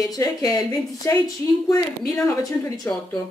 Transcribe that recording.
Che è il 26/5/1918.